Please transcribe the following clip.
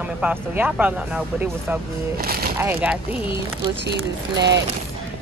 Pasta. Y'all probably don't know, but it was so good. I had got these little cheesy snacks.